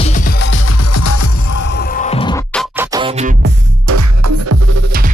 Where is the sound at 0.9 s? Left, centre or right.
Left.